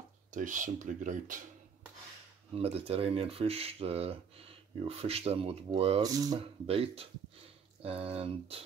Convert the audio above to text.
Tastes simply great. Mediterranean fish, you fish them with worm bait and